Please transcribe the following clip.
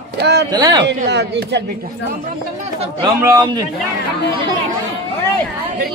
चले। चल बेटा। राम राम जी।